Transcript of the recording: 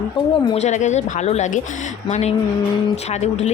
তবুও মজা লাগে, যে ভালো লাগে, মানে ছাদে উঠলে।